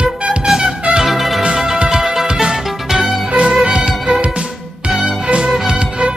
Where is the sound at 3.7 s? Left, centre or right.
Right.